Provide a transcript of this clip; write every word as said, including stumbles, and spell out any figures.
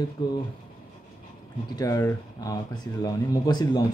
को गिटार कसरी लाउने, म कसरी लाउँछु।